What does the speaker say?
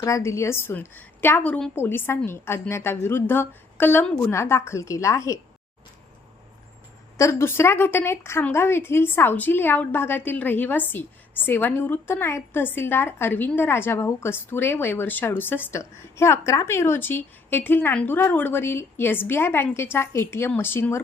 तक्रार दिली असून त्यावरून पोलिसांनी अज्ञाताविरुद्ध कलम गुन्हा दाखल केला आहे. तर दुसऱ्या घटनेत खामगाव येथील सावजी लेआउट भागातील रहिवासी सेवानिवृत्त नायब तहसीलदार अरविंद राजाभाऊ कस्तुरे, वयवर्ष 68, हे 11 मे रोजी येथील नांदुरा रोडवरील SBI बँकेच्या ATM मशीनवर.